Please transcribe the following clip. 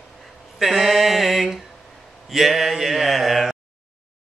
Thing. Yeah, yeah.